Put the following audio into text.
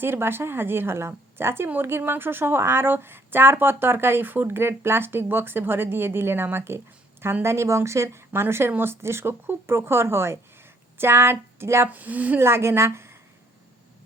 বাসায় হাজির হলাম। চাচি মুরগির মাংস সহ আরও 4 পদ তরকারি food grade plastic বক্সে ভরে দিয়ে দিলেন আমাকে। খানদানি বংশের মানুষের মস্তিষ্ক খুব প্রখর হয়, চা টিলাপ লাগে না।